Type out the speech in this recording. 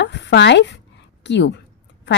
5 cube.